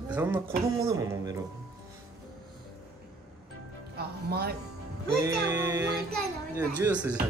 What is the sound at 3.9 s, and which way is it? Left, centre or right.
Music, right.